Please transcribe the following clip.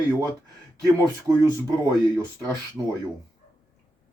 От кімовською зброєю страшною.